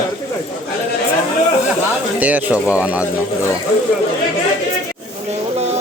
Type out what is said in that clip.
1300 ભાવનો આજનો જો.